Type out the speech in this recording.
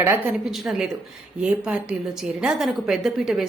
కనిపించడం లేదు. ఏ పార్టీలో చేరినా తనకు పెద్దపీట.